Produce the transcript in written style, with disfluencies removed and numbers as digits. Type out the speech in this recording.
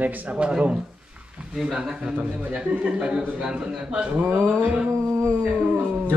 Next apa room? Ini berantakan, ini banyak baju berantem. Oh.